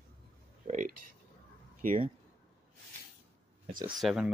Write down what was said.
Right here. It's a 7